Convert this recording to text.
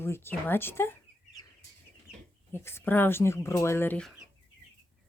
Великі, бачите? Як справжніх бройлерів.